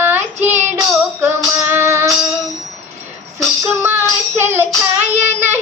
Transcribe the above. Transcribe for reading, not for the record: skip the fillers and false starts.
છે ડોકમાં. સુખમાં છલકાય.